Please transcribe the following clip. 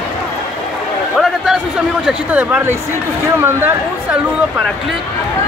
Hola, ¿qué tal? Soy su amigo Chachito de Barley Circus. Quiero mandar un saludo para Click.